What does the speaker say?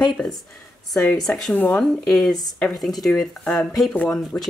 Papers. So section 1 is everything to do with paper 1, which